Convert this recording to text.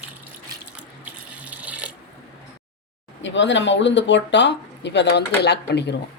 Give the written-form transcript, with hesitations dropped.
இப்போ வந்து நம்ம உளுந்து போட்டோம். இப்போ அதை வந்து லாக் பண்ணிக்கிறோம்.